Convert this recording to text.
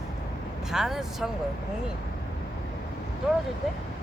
반에서 차는 거예요. 공이 떨어질 때.